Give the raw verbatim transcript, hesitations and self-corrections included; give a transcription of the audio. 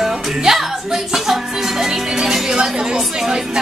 Yeah, like he helps me with anything that I realize the whole thing like.